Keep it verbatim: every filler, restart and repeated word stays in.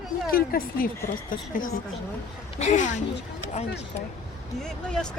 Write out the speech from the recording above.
Кілька слів просто скажіть. Анечка. Анечка. Ну, я.